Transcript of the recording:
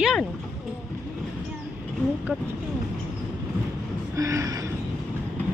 Yan. Umikot siya.